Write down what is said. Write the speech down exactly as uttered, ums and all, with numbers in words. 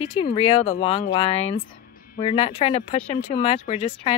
Teaching Rio the long lines. We're not trying to push him too much. We're just trying